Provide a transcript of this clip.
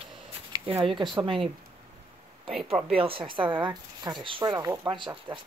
You know, you get so many paper bills and stuff, and I got to shred a whole bunch of that.